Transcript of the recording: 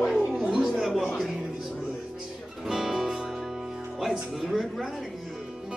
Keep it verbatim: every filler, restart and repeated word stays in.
Who's that walking in these woods? Why, it's Little Red Riding Hood.